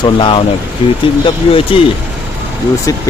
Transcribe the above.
ຊົນລາວເນາະ ຄືທີມ WIG U10 ປ